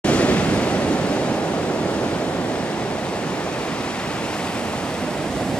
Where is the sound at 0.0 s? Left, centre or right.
Left.